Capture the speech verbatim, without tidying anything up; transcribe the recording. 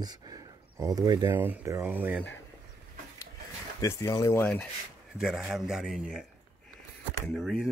All the way down, they're all in. This is the only one that I haven't got in yet. And the reason